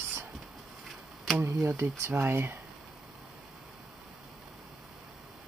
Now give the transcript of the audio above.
Dann hier die zwei.